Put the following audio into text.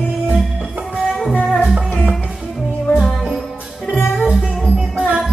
ถึงแม้นานปีไม่คิดมีใหม่ รักจริงที่ปาก